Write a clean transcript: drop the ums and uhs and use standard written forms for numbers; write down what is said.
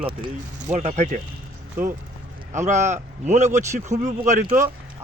এই বলটা ফাইটে। তো আমরা মনে করছি খুবই উপকারিত।